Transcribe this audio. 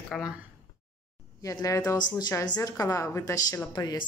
Я для этого случая зеркало вытащила, повесила.